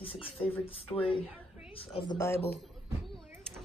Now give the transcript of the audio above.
Six favorite stories of the Bible.